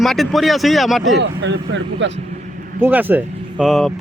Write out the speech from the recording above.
মাটিত পৰি আছে, ইয়া মাটি। পোক আছে। পোক আছে। অ।